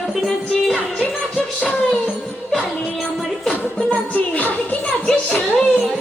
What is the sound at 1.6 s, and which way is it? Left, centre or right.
Music, centre.